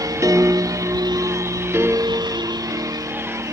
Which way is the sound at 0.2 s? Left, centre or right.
Right.